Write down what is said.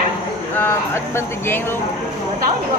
Ở bên Tiền Giang luôn.